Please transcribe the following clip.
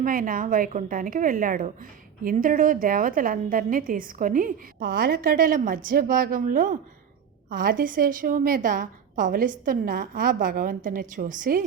వైకుంఠానికి వెళ్ళాడు. ఇంద్రుడు దేవతలందరినీ తీసుకొని పాలకడల మధ్య భాగంలో ఆదిశేషువు మీద పవలిస్తున్న ఆ భగవంతుని చూసి.